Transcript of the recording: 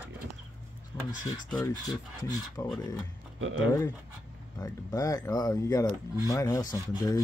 26, 30, 15, 40, 30. Back to back. Uh-oh, you might have something, dude.